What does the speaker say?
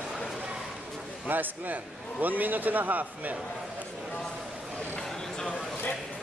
Nice, Glenn. 1 minute and a half, man.